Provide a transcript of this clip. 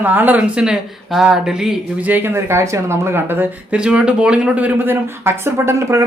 4 റൺസിന് ഡൽഹി വിജയിക്കുന്ന ഒരു കാഴ്ചയാണ് നമ്മൾ കണ്ടത്. തിരിച്ചു പോയിട്ട് ബോളിങ്ങിലോട്ട് വരുമ്പോഴത്തേനും അക്സർ പട്ടേലിന്റെ പ്രകടനം.